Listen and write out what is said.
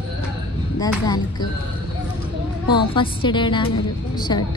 ഇതാ first day ഇടാനൊരു shirt.